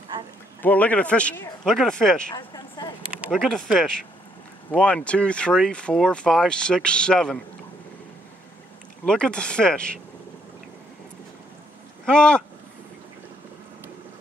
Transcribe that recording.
Boy, look at the fish. Look at the fish. I was gonna say. Look at the fish. 1, 2, 3, 4, 5, 6, 7. Look at the fish. Huh?